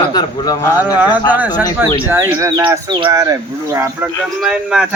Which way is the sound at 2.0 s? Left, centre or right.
Centre.